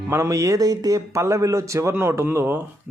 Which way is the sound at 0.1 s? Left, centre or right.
Centre.